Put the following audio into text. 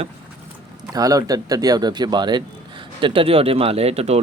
ဒါတော့တက်တယောက်တည်းဖြစ်ပါတယ်။တက်တယောက်တည်းမှာလည်းတော်တော်